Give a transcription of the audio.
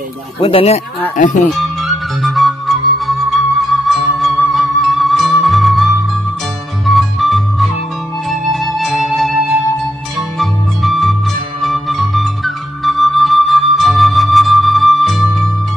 Punten ya.